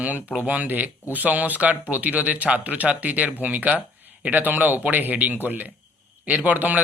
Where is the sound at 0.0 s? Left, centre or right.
Right.